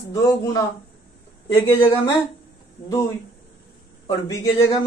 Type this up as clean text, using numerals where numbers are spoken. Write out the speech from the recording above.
2 गुना ए के जगह में 2 और बी के जगह में।